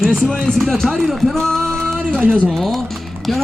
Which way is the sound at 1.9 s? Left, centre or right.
Centre.